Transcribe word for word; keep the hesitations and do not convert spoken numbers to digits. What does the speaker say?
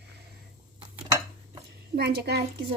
Bence gayet güzel.